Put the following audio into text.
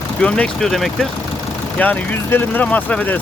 Gömlek istiyor demektir. Yani 150 lira masraf edersiniz.